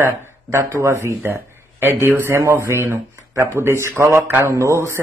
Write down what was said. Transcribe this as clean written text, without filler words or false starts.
Da tua vida. É Deus removendo para poder te colocar no novo.